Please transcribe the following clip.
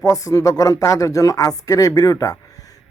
পছন্দ করেন তাদের জন্য আজকের এই ভিডিওটা।